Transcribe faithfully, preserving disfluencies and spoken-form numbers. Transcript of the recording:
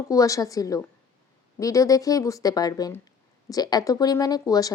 কুয়াশা ছিল, ভিডিও দেখেই বুঝতে পারবেন যে এত পরিমাণে কুয়াশা।